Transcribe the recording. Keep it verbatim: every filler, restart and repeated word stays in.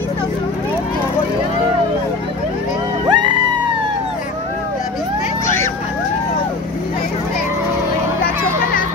¿Ya viste?